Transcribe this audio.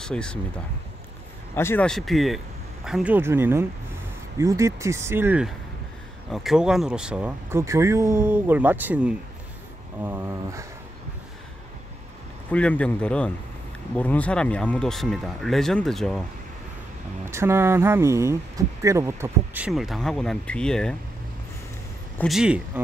써 있습니다. 아시다시피 한주호 준위는 UDT SEAL 교관으로서 그 교육을 마친 훈련병들은 모르는 사람이 아무도 없습니다. 레전드죠. 천안함이 북괴로부터 폭침을 당하고 난 뒤에 굳이